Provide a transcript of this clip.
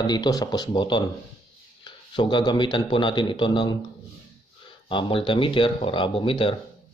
Dito sa push button. So gagamitan po natin ito ng multimeter or avometer.